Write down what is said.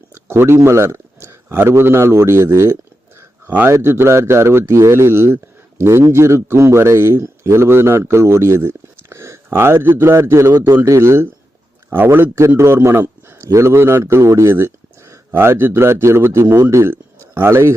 கொடிமலர் 60 நாள் ஓடியது. 1967இல் நெஞ்சிருக்கும் வரை 70 நாட்கள் ஓடியது. 1971இல் அவளுக்கென்றோர் மனம் 70 நாட்கள் ஓடியது. 1973இல் அலை.